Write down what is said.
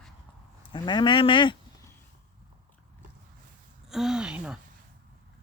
มา มา มา เอ้ยเนาะ